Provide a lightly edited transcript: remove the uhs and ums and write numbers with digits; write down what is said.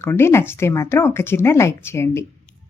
నచ్చితే మాత్రం ఒక చిన్న లైక్ చేయండి.